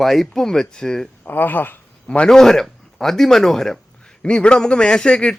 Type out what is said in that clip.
പൈപ്പും വെച്ച്, ആഹാ മനോഹരം, അതിമനോഹരം. ഇനി ഇവിടെ നമുക്ക് മേശയൊക്കെ.